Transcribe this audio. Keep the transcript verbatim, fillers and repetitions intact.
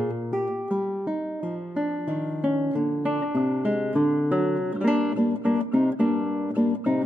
(no speech)